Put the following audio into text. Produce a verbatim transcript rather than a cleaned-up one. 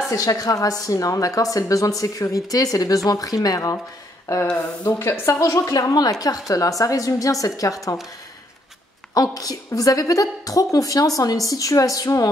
C'est le chakra racine, hein, d'accord? C'est le besoin de sécurité, c'est les besoins primaires. Hein. Euh, donc ça rejoint clairement la carte là, ça résume bien cette carte. Hein. En qui, vous avez peut-être trop confiance en une situation,